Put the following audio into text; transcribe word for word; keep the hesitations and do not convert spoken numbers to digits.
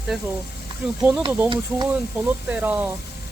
그래서 그리고 번호도 너무 좋은 번호대라.